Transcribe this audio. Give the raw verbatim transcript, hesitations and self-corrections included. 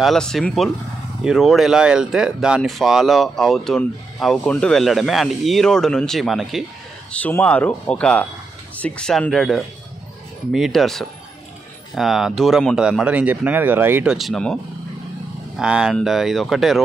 చాలా సింపుల్. ఈ రోడ్ ఎలా వెళ్తే దాన్ని ఫాలో అవుతూ అవుకుంటూ వెళ్ళడమే. అండ్ ఈ రోడ్డు నుంచి మనకి సుమారు ఒక six hundred metres దూరం ఉంటుంది అనమాట. నేను చెప్పిన కదా, రైట్ వచ్చినాము. అండ్ ఇది ఒకటే రోడ్.